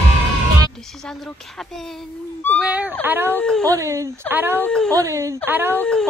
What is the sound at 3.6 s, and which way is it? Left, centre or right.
Speech, centre.